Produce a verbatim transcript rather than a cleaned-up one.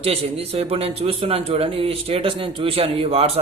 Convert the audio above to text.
వచ్చేసింది. సో ఇప్పుడు నేను చూస్తున్నాను చూడండి, ఈ స్టేటస్ నేను చూశాను ఈ వాట్సాప్.